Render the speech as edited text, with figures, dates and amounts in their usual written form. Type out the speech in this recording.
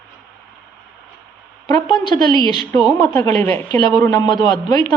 ಪ್ರಪಂಚದಲ್ಲಿ ಎಷ್ಟೋ ಮತಗಳಿವೆ. ಕೆಲವರು ನಮ್ಮದು ಅದ್ವೈತ.